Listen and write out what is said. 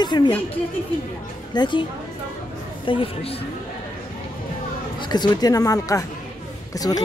30%. 30 طيب فلوس. كتودينا مع القاه كتود.